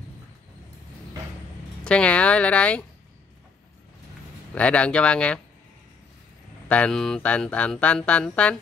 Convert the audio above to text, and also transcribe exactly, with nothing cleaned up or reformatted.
Sơn Hà ơi, lại đây. Lại đờn cho ba nghe. Tan tan tan tan tan tan.